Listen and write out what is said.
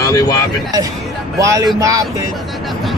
Molly Whopping. Wally Mopping.